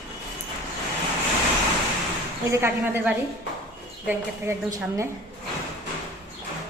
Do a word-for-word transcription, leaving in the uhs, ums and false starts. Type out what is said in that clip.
ওই যে কাকিমাদের বাড়ি, ব্যাংকের থেকে একদম সামনে।